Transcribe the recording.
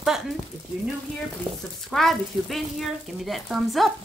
Button. If you're new here, please subscribe. If you've been here, give me that thumbs up.